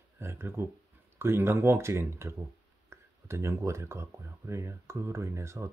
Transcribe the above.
결국 그 인간공학적인 결국 어떤 연구가 될 것 같고요. 그로 인해서.